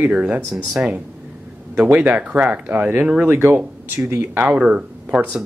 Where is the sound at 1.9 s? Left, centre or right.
Right.